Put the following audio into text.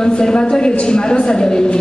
Conservatorio Cimarosa di Avellino.